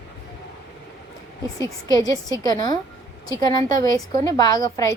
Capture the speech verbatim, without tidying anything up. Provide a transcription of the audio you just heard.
ఈ six kgs chicken chicken అంతా వేసుకొని బాగా ఫ్రై.